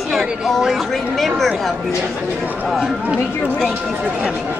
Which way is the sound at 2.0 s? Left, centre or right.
Right.